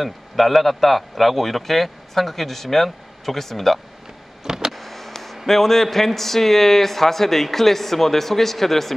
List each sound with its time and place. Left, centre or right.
0.0 s a man's voice: centre
4.5 s vehicle: centre
4.7 s a sound: centre
5.5 s a man's voice: centre